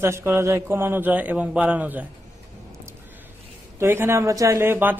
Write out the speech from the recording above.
Adjust করা যায়, কমানো যায় এবং বাড়ানো যায়। তো এখানে আমরা চাইলে বাতি।